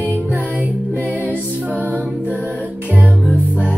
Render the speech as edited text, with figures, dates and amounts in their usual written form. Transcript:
Nightmares from the camera flash.